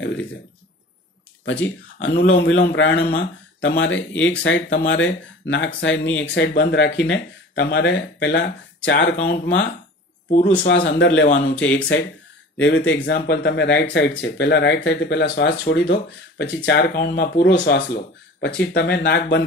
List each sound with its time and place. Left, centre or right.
0.0 s speech: left
2.0 s speech: left
4.4 s speech: left
10.2 s speech: left
10.6 s speech: left
11.2 s speech: left
11.6 s speech: left